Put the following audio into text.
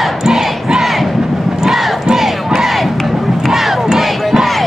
Big Red! Go Big Red! Go Big Red!